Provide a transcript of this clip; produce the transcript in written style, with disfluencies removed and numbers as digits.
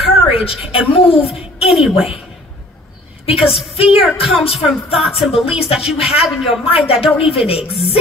Courage and move anyway. Because fear comes from thoughts and beliefs that you have in your mind that don't even exist.